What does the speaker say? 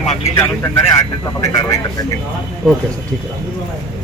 मागणीच्या अनुषंगाने 8 दिवसामध्ये कारवाई करण्यात येईल. ओके सर, ठीक आहे.